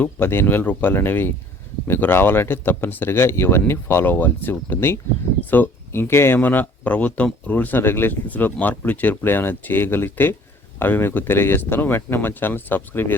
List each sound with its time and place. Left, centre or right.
0.0 s speech: left